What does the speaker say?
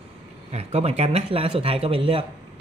อ่ะก็เหมือนกันนะแล้วอันสุดท้ายก็เป็นเลือก